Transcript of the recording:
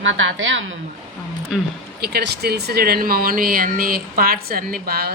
మా తాతయ్య, అమ్మమ్మ. ఇక్కడ స్టిల్స్ చూడండి, మా ఓన్వి అన్ని పార్ట్స్ అన్ని బాగా.